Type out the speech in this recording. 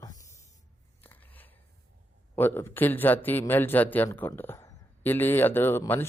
ಕೀಳು ಜಾತಿ ಮೇಲ್ಜಾತಿ ಅಂದ್ಕೊಂಡು. ಇಲ್ಲಿ ಅದು ಮನುಷ್ಯ.